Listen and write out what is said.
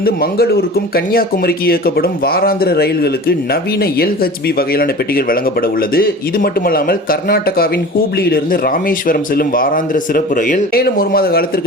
மங்களூருக்கும் கன்னியாகுமரிக்கு இயக்கப்படும் வாராந்திர ரயில்களுக்கு நவீன LHB வகையிலான பெட்டிகள் வழங்கப்பட உள்ளது. இது மட்டுமல்லாமல் கர்நாடகாவின் ஹூப்ளியிலிருந்து ராமேஸ்வரம் செல்லும் வாராந்திர சிறப்பு ரயில் மேலும் ஒரு மாத காலத்திற்கு